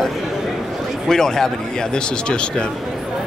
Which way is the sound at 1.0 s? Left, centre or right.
Centre.